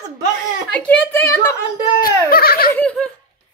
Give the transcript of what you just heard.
The button. I can't say Go under.